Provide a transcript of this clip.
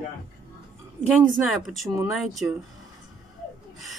Я не знаю почему, знаете.